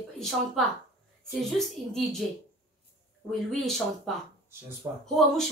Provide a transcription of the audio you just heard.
Il chante pas. C'est juste un DJ. Oui, lui, il chante pas. Je sais pas. هو مش.